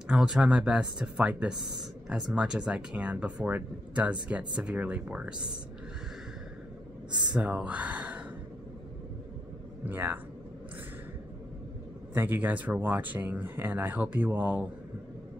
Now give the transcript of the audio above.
I will try my best to fight this as much as I can before it does get severely worse. So, yeah. Thank you guys for watching, and I hope you all